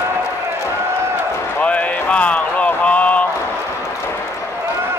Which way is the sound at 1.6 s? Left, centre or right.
Centre.